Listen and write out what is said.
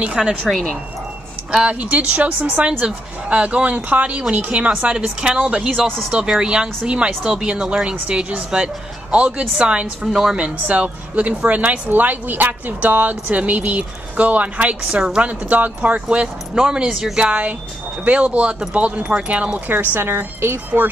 Any kind of training. He did show some signs of going potty when he came outside of his kennel, but he's also still very young, so he might still be in the learning stages, but all good signs from Norman. So looking for a nice, lively, active dog to maybe go on hikes or run at the dog park with, Norman is your guy. Available at the Baldwin Park Animal Care Center, A4.